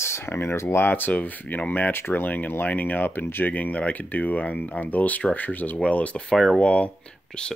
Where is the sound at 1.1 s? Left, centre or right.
Left.